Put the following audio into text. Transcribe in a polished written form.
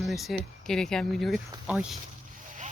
Gereken videoyu. Ay.